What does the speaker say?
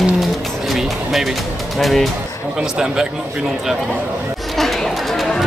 Maybe, maybe. Maybe. I'm gonna stand back, not be non-threatening.